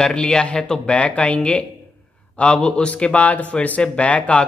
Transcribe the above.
कर लिया है तो बैक आएंगे। अब उसके बाद फिर से बैक।